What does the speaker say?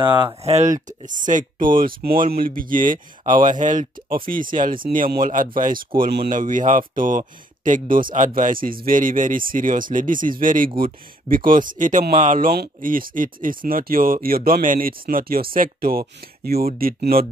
Health sectors, moolu minnu bi jee, our health officials, niŋ i ye moolu advice kuwolu muŋ na, we have to take those advices very, very seriously. This is very good because ite maŋ a loŋ, it's not your domain, it's not your sector. You did not.